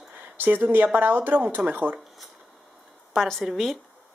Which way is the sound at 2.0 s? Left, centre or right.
Centre.